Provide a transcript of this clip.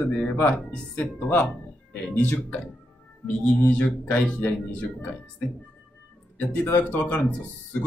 で言えば、1セットは20回。右20回、左20回ですね。やっていただくと分かるんですよ。すご